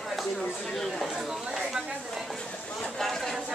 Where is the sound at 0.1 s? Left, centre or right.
Centre.